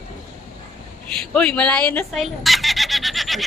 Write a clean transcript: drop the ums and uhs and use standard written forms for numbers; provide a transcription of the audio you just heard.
Uy, malayo na sila.